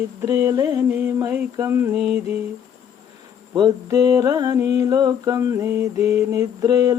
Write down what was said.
నిద్రేలేని మైకం నీది, పొద్దే రాని లోకం నీది, నిద్రే.